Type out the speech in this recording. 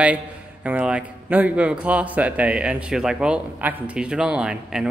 And we're like, no, you have a class that day. And she was like, well, I can teach it online. And